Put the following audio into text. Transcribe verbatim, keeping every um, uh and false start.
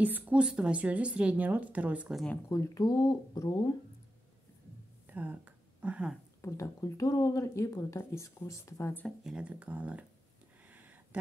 Искусство sözü средний род, второе склонение. Культуру. Так, aha, burada культура olur и burada искусство elə də qalır.